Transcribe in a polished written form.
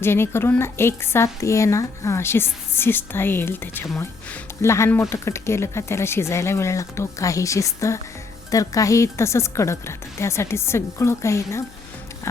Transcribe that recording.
जेणेकरून ना एक साथ ये ना शिजता येईल. त्याच्यामुळे लहान मोठं कट केलं का त्याला शिजायला वेळ लागतो, काही शिजतं तर काही तसंच कडक राहतं. त्यासाठी सगळं काही ना.